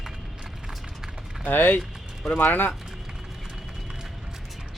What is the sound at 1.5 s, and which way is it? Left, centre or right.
Speech, left.